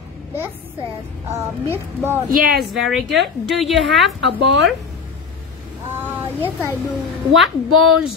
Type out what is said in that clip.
This is a big ball. Yes, very good. Do you have a ball? Yes, I do. What balls?